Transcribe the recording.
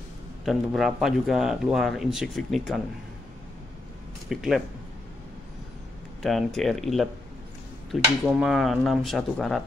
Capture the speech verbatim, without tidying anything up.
Dan beberapa juga keluar insignificant Big Lab dan G R I Lab tujuh koma enam satu karat.